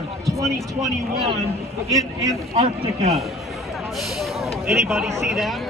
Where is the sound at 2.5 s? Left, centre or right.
Right.